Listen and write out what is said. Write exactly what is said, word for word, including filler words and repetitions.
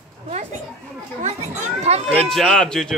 Who wants to, who wants to eat pumpkin? Good job, Juju.